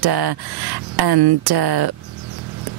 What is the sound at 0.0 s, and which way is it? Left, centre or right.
Speech, right.